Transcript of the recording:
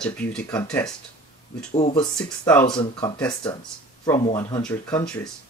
A beauty contest with over 6,000 contestants from 100 countries.